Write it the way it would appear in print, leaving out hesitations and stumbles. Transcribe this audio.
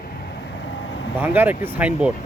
ভাঙ্গার একটি সাইনবোর্ড।